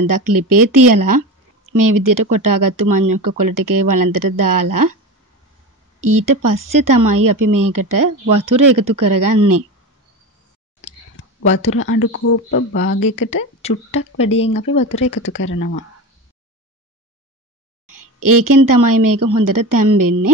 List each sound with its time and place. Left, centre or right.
0.0 s speech: right
5.9 s speech: right
11.7 s speech: left
13.6 s speech: centre
15.3 s speech: left
17.8 s a sound: right
18.7 s speech: right